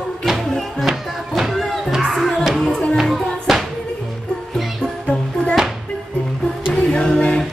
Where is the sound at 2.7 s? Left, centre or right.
Left.